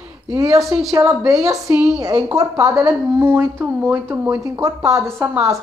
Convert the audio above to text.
E eu senti ela bem assim, encorpada. Ela é muito, muito, muito encorpada essa máscara.